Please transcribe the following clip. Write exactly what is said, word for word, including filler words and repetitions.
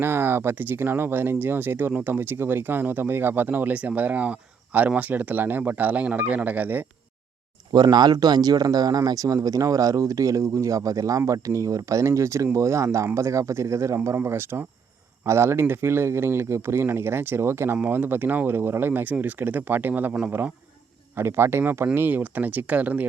பத்து சிக்குனாலும் பதினஞ்சும் சேர்த்து ஒரு நூற்றம்பது சிக்கு வரைக்கும். அந்த நூற்றம்பது காப்பாற்றினா ஒரு லட்சத்தி ஐம்பதாயிரம் ஆறு மாதத்துல எடுத்துடலான்னு. பட் அதெல்லாம் இங்கே நடக்கவே நடக்காது. ஒரு நாலு டு அஞ்சு விட இருந்தால் வேணால் மேக்ஸிமம் வந்து பார்த்திங்கன்னா ஒரு அறுபது டு எழுபது குஞ்சு காப்பாற்றிடலாம். பட் நீங்கள் ஒரு பதினஞ்சு வச்சிருக்கும் போது அந்த ஐம்பதை காப்பாற்றிருக்கிறது ரொம்ப ரொம்ப கஷ்டம். அது ஆல்ரெடி இந்த ஃபீல்டில் இருக்கிறவங்களுக்கு புரியும்னு நினைக்கிறேன். சரி ஓகே, நம்ம வந்து பார்த்திங்கன்னா ஒரு ஓரளவுக்கு மேக்ஸிமம் ரிஸ்க் எடுத்து பார்ட் டைமாக தான் பண்ண போகிறோம். அப்படி பார்ட் டைமாக பண்ணி ஒருத்தனை சிக்கு அதிலிருந்து.